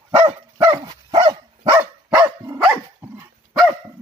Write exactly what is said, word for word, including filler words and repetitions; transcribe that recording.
(no speech)